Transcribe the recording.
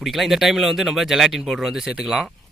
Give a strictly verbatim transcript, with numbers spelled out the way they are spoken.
பிடிக்கலாம். இந்த டைமில் வந்து நம்ம ஜெலாட்டின் பவுடர் வந்து சேர்த்துக்கலாம்.